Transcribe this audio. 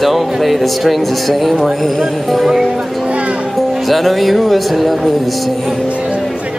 Don't play the strings the same way. 'Cause I know you will still love me the same.